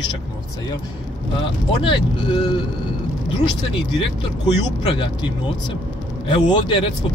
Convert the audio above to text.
Višak novca, jel? Onaj društveni direktor koji upravlja tim novcem, evo ovdje je recimo.